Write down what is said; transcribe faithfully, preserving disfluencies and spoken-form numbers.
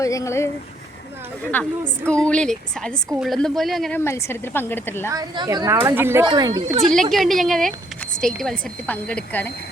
ഞങ്ങൾ ആ സ്കൂളിൽ, അത് സ്കൂളിലൊന്നും പോലും അങ്ങനെ മത്സരത്തിൽ പങ്കെടുത്തിട്ടില്ല. എറണാകുളം ജില്ലക്ക് വേണ്ടി. ജില്ലയ്ക്ക് വേണ്ടി ഞങ്ങൾ സ്റ്റേറ്റ് മത്സരത്തിൽ പങ്കെടുക്കുകയാണ്.